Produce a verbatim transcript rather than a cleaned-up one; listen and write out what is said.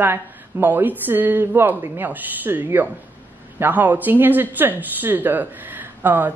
在某一支 vlog 里面有试用，然后今天是正式的，呃。